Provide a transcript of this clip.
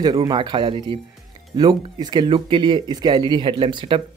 जरूर मार खा जाती थी। लोग इसके लुक के लिए इसके LED headlamp setup.